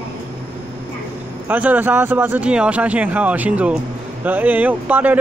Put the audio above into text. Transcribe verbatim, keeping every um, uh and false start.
白色的三二四八是经由山线开往新竹的 A U 八六六。